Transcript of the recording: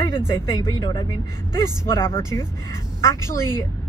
I didn't say thing, but you know what I mean. This whatever tooth actually